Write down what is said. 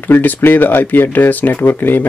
It will display the IP address, network name.